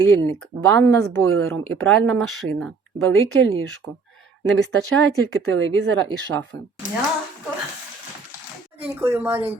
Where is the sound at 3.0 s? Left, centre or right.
Right.